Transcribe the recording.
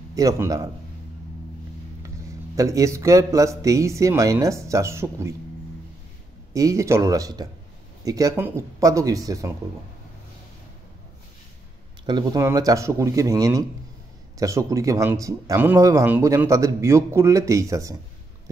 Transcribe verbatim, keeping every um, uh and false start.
এরকম দাঁড়াবে। তাহলে এ স্কোয়ার প্লাস তেইশ এ মাইনাস চারশো কুড়ি, এই যে চলরাশিটা, একে এখন উৎপাদক বিশ্লেষণ করব। তাহলে প্রথমে আমরা চারশো কুড়িকে ভেঙে নিই। চারশো কুড়িকে ভাঙছি, এমনভাবে ভাঙবো যেন তাদের বিয়োগ করলে তেইশ আসে।